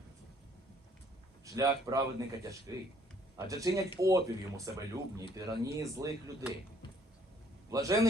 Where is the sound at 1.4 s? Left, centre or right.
Centre.